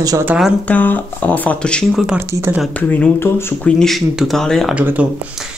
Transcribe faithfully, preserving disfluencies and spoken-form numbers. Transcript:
L'Atalanta ha fatto cinque partite dal primo minuto su quindici in totale, ha giocato.